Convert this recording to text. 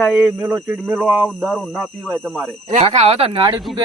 એ મેલો ચીડ મેલો, આવ દારૂ ના પીવાય તમારે. કાકા, હવે તો નાડી તૂટે.